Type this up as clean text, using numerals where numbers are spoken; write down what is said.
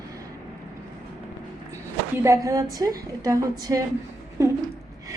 কি দেখা যাচ্ছে? এটা হচ্ছে।